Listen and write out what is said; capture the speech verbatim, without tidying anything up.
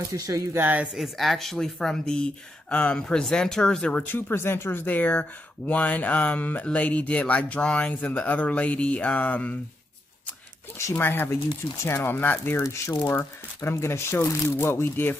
To show you guys is actually from the um, presenters. There were two presenters there. One um, lady did like drawings, and the other lady, um, I think she might have a YouTube channel. I'm not very sure, but I'm going to show you what we did.